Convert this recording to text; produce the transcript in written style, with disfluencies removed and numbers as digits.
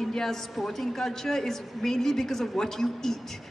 India's sporting culture is mainly because of what you eat.